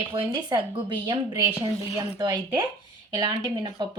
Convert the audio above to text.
అయిపోయింది. సగ్గు బియ్యం, రేషన్ బియ్యంతో అయితే ఎలాంటి మినపప్పు.